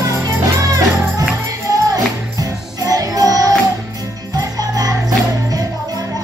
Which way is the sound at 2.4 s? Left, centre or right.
Right.